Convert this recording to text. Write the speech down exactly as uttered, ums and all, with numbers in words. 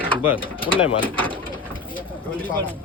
बर, कुठला आहे माल?